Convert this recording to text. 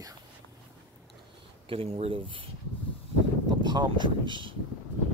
Getting rid of the palm trees.